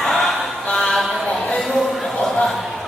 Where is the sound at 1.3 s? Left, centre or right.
Left.